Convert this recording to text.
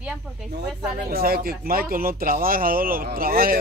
Bien, porque después salen. O sea que Michael no trabaja, solo trabaja.